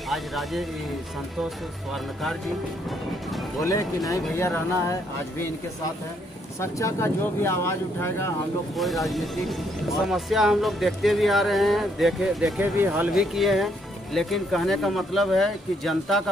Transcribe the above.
आज राजे संतोष स्वर्णकार जी बोले कि नहीं भैया रहना है, आज भी इनके साथ है। सच्चा का जो भी आवाज़ उठाएगा, हम लोग कोई राजनीतिक समस्या हम लोग देखते भी आ रहे हैं, देखे भी, हल भी किए हैं, लेकिन कहने का मतलब है कि जनता का।